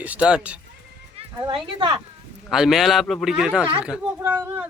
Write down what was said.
Start. அது வாங்கிதா. அது மேலாப்புல பிடிக்கிறது தான் வச்சிருக்கேன். போகக்கூடாதுன்னு.